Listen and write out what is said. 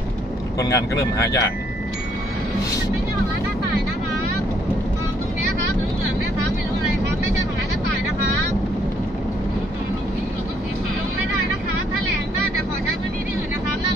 คนงานก็เริ่มหายาก ไม่ใช่ของร้านกระต่ายนะคะ ตรงนี้ครับเหลืองนะครับไม่รู้อะไรครับไม่ใช่ของร้านกระต่ายนะคะ ลงไม่ได้นะคะแถลงได้แต่ขอใช้พื้นที่ที่อื่นนะคะ